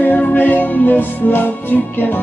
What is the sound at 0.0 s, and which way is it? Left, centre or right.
Music, left.